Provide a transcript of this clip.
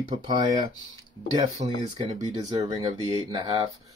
Papaya definitely is going to be deserving of the 8.5.